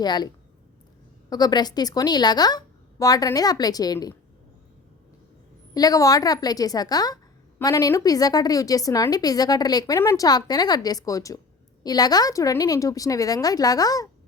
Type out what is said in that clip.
చేయాలి. ఒక బ్రష్ తీసుకొని ఇలాగా వాటర్ అనేది అప్లై చేయండి. ఇలాగ వాటర్ అప్లై చేశాక నేను pizza cutter use చేస్తున్నాను అండి. పిజ్జా కటర్ లేకపోయినా మనం చాక్తోనే కట్ చేసుకోవచ్చు. ఇలాగా చూడండి, నేను చూపించిన విధంగా ఇలాగా.